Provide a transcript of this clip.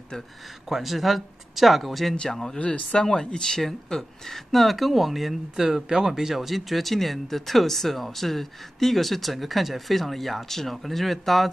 的款式，它价格我先讲哦，就是31,200。那跟往年的表款比较，我觉得今年的特色哦，是第一个是整个看起来非常的雅致哦，可能是因为搭。